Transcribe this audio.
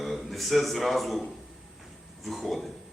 Не все зразу виходить.